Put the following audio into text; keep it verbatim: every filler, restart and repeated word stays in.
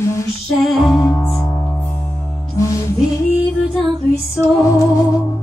Me jette dans l'eau vive d'un ruisseau.